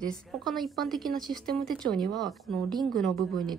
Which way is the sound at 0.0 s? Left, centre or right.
Centre.